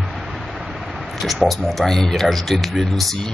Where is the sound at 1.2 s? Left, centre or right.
Centre.